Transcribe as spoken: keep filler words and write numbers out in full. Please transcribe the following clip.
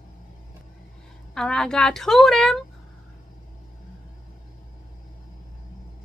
And I got two of them.